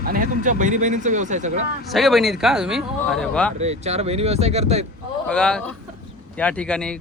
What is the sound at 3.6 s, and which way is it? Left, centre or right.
Speech, centre.